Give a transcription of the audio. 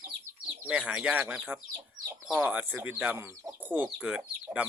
แม่หายากนะครับ พ่ออัศวินดำคู่เกิดดำ